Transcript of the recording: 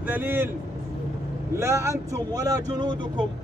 ذليل، لا أنتم ولا جنودكم.